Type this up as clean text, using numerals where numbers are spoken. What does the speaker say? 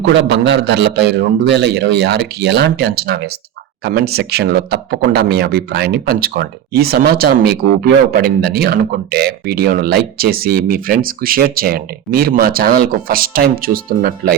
కూడా బంగారు ధరలపై 2026కి ఎలాంటి అంచనా వేస్తున్నారు? కమెంట్ సెక్షన్ లో తప్పకుండా మీ అభిప్రాయాన్ని పంచుకోండి. ఈ సమాచారం మీకు ఉపయోగపడిందని అనుకుంటే వీడియోను లైక్ చేసి మీ ఫ్రెండ్స్ కు షేర్ చేయండి. మీరు మా ఛానల్ కు ఫస్ట్ టైం చూస్తున్నట్లు.